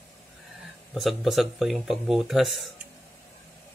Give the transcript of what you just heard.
Basag-basag pa yung pagbutas.